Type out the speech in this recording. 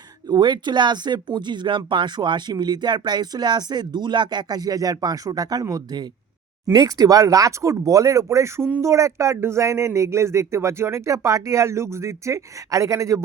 Wait চলে আসছে 25 গ্রাম 580 মিলিতে, আর price চলে আসছে 2,81,500 টাকার মধ্যে। নেক্সট এবার রাজকোট বলের ওপরে সুন্দর একটা ডিজাইনের নেকলেস দেখতে পাচ্ছি, অনেকটা পার্টি হার লুকস দিচ্ছে। আর এখানে যে